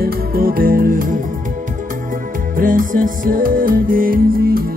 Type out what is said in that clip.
Oh belle, Princesse des îles.